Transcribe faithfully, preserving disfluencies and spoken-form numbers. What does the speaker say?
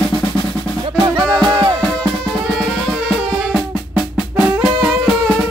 ¿Qué pasa, nene?